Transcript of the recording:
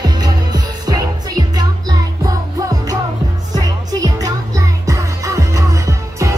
Straight till you don't like, whoa, whoa, whoa. Straight till you don't like, ah, ah, ah.